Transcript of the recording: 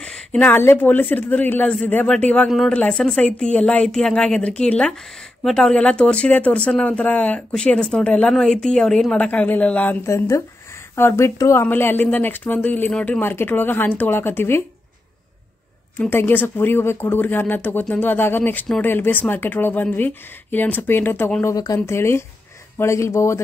ಇನ್ನು ಅಲ್ಲೇ ಪೊಲೀಸ್ ಇರ್ತಿದ್ರು ಇಲ್ಲ ಅನ್ಸಿದೆ. ಬಟ್ ಇವಾಗ ನೋಡ್ರಿ ಲೈಸೆನ್ಸ್ ಐತಿ, ಎಲ್ಲ ಐತಿ, ಹಂಗಾಗಿ ಹೆದರಿಕೆ ಇಲ್ಲ. ಬಟ್ ಅವ್ರಿಗೆಲ್ಲ ತೋರಿಸಿದೆ, ತೋರ್ಸೋಣ ಒಂಥರ ಖುಷಿ ಅನಿಸ್ತು ನೋಡ್ರಿ, ಎಲ್ಲನೂ ಐತಿ, ಅವ್ರು ಏನು ಮಾಡೋಕ್ಕಾಗಲಿಲ್ಲಲ್ಲ ಅಂತಂದು ಅವ್ರು ಬಿಟ್ಟರು. ಆಮೇಲೆ ಅಲ್ಲಿಂದ ನೆಕ್ಸ್ಟ್ ಬಂದು ಇಲ್ಲಿ ನೋಡ್ರಿ ಮಾರ್ಕೆಟ್ ಒಳಗೆ ಹಣ್ಣು ತೊಗೊಳಕತ್ತೀವಿ. ನಮ್ಮ ತಂಗಿ ಸ್ವಲ್ಪ ಊರಿಗೆ ಹೋಗ್ಬೇಕು, ಹುಡುಗರಿಗೆ ಹಣ್ಣು ತಗೋತಂದು. ಅದಾಗ ನೆಕ್ಸ್ಟ್ ನೋಡ್ರಿ LBS market ಒಳಗೆ ಬಂದ್ವಿ. ಇಲ್ಲಿ ಒಂದು ಸ್ವಲ್ಪ ಏನಾರ ತೊಗೊಂಡು ಹೋಗ್ಬೇಕಂತ ಹೇಳಿ ಒಳಗಿಲ್ಲಿ ಬೋದ.